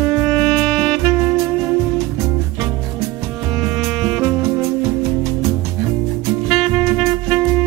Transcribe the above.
(no speech)